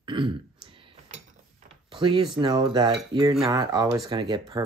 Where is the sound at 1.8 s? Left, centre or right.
Centre.